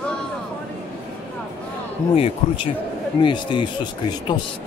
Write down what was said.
Nu e cruce, nu este Iisus Hristos.